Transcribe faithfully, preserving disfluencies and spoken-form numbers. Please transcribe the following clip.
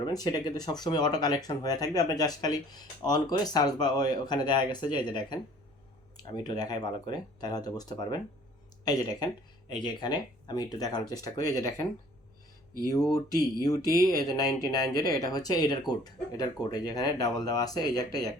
করবেন, সেটা কিন্তু সবসময় অটো কানেকশন হয়ে থাকবে। আপনি জাস্ট খালি অন করে সার্চ বা ওই- ওখানে দেখা গেছে যে, এই যে দেখেন, আমি একটু দেখাই ভালো করে, তাহলে হয়তো বুঝতে পারবেন। এই যে দেখেন, এই যে এখানে আমি একটু দেখানোর চেষ্টা করি। এই যে দেখেন, ইউটি ইউটি এই যে নাইনটি নাইন যেটা, এটা হচ্ছে এটার কোড, এটার কোড এই যে এখানে ডাবল দেওয়া আছে, এই যে একটা, এই একটা।